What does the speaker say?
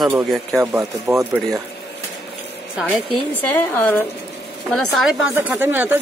साल हो गया, क्या बात है, बहुत बढ़िया। 3.5 से और मतलब 5.5 तक खत्म हो जाता है।